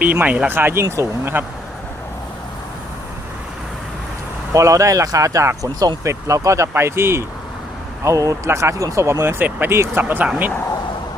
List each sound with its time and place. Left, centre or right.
0.0 s speech: centre
4.5 s speech: right
8.0 s speech: right